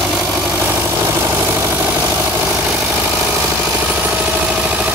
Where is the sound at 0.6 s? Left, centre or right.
Right.